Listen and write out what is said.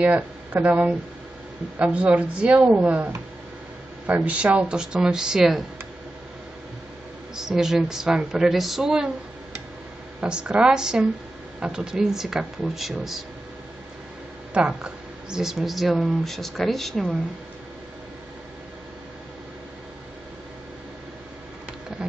Я, когда вам обзор делала, пообещала то, что мы все снежинки с вами прорисуем, раскрасим. А тут видите, как получилось. Так, здесь мы сделаем ему сейчас коричневую.